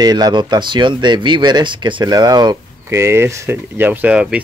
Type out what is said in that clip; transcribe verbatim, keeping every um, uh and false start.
La dotación de víveres que se le ha dado, que es, ya usted ha visto.